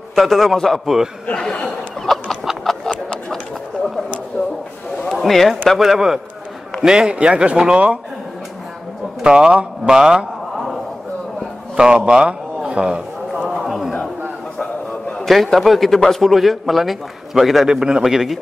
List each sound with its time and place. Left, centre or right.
0.1 s a man's voice: centre
1.3 s speech: centre
2.1 s chicken: centre
2.6 s a sound: centre
4.3 s a sound: left
5.1 s a sound: centre
5.7 s a man's voice: centre; by 8.0 s right
9.2 s a man's voice: centre
11.7 s a man's voice: centre
13.6 s a sound: centre
15.2 s a man's voice: centre
17.6 s a man's voice: centre